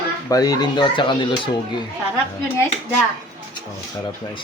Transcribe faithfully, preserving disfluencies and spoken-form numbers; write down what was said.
Baliling daw at saka nilusugi. Sarap yun nga isda. Oh, sarap na.